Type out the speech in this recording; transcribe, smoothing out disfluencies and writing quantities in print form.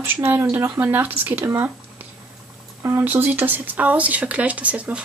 Abschneiden und dann nochmal nach, das geht immer. Und so sieht das jetzt aus. Ich vergleiche das jetzt mal.